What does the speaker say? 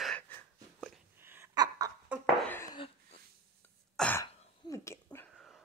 Wait. Let me get.